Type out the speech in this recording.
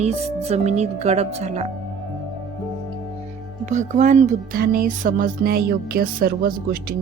जमिनीत गडप झाला. भगवान बुद्धाने समजण्यायोग्य सर्वच गोष्टींची.